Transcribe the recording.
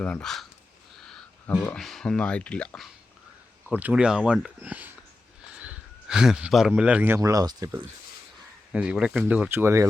വേണ്ട, അപ്പോൾ ഒന്നും ആയിട്ടില്ല, കുറച്ചും കൂടി ആവാണ്ട്. പറമ്പിലിറങ്ങിയപ്പോഴുള്ള അവസ്ഥ ഇപ്പോൾ ഇവിടെയൊക്കെ ഉണ്ട് കുറച്ച് കൊലകൾ.